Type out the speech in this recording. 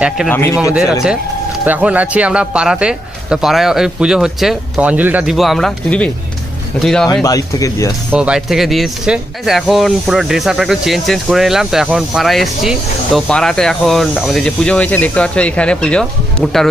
একটা ড্রিম আমাদের আছে। তো এখন আছি আমরা পাড়াতে, তো পাড়ায় ওই পুজো হচ্ছে, তো অঞ্জলিটা দিব আমরা। তুই দিবি? তুই দেওয়া হয়? বাড়ির থেকে দিয়ে আসছি। ও বাইরে থেকে দিয়ে এসছে। এখন পুরো ড্রেস আপটা একটু চেঞ্জ করে নিলাম। তো এখন পাড়ায় এসেছি, তো পাড়াতে এখন আমাদের যে পুজো হয়েছে দেখতে পাচ্ছ, এখানে পুজো পুকুরটা।